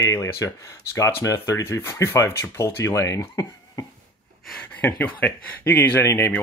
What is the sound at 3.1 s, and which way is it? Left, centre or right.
Speech, left.